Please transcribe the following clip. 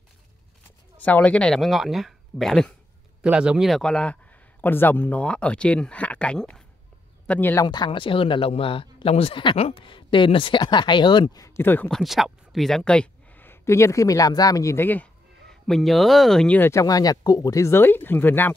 Sau lấy cái này làm cái ngọn nhá, bẻ lên. Tức là giống như là con rồng nó ở trên hạ cánh. Tất nhiên long thăng nó sẽ hơn là long giáng, tên nó sẽ là hay hơn, chứ thôi không quan trọng, tùy dáng cây. Tuy nhiên khi mình làm ra mình nhìn thấy cái, mình nhớ hình như là trong nhạc cụ của thế giới, hình Việt Nam.